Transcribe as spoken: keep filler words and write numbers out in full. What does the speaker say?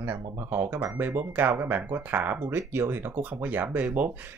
Nào mà hồ các bạn pê bốn cao, các bạn có thả Purix vô thì nó cũng không có giảm pê bốn.